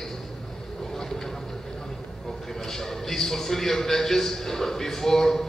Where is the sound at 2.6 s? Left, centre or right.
Centre.